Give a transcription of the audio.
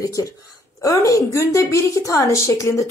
Gerekir. Örneğin günde 1-2 tane şeklinde.